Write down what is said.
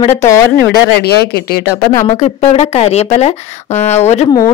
നമ്മുടെ തോരൻ ഇവിടെ റെഡിയായി കിട്ടി കേട്ടോ. അപ്പം നമുക്കിപ്പോൾ ഇവിടെ കരിയേപ്പില ഒരു